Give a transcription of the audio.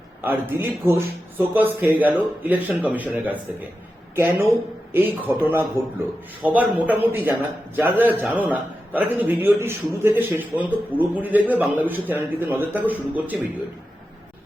আর Dilip Ghosh show cause খেয়ে গেল election কমিশনের কাছ থেকে। কেন এই ঘটনা ঘটলো সবার মোটামুটি জানা, যারা জানো না তারা কিন্তু ভিডিওটি শুরু থেকে শেষ পর্যন্ত পুরোপুরি দেখবে। বাংলা বিশ্ব চ্যানেলটিতে নজর থাকো। শুরু করছি ভিডিওটি।